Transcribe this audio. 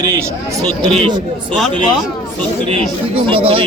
36, 36, 36, 36।